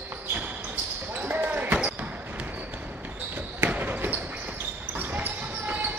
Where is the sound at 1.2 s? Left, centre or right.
Right.